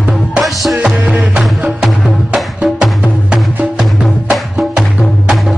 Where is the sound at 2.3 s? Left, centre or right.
Centre.